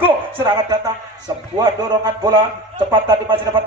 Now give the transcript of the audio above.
Serangan datang, sebuah dorongan bola cepat tadi masih dapat.